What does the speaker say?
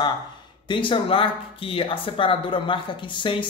Tem celular que a separadora marca aqui 100,